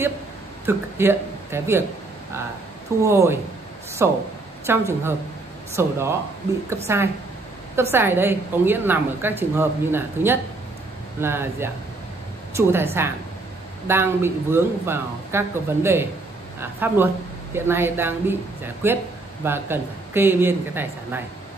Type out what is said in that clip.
Tiếp thực hiện cái việc thu hồi sổ trong trường hợp sổ đó bị cấp sai. Cấp sai ở đây có nghĩa nằm ở các trường hợp như là thứ nhất là gì ạ? Chủ tài sản đang bị vướng vào các cái vấn đề pháp luật hiện nay đang bị giải quyết và cần phải kê biên cái tài sản này.